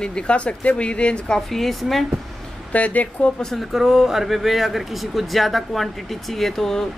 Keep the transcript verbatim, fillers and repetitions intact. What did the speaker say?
नहीं दिखा सकते भाई, रेंज काफ़ी है इसमें। तो देखो, पसंद करो। और बेबे अगर किसी को ज़्यादा क्वांटिटी चाहिए तो।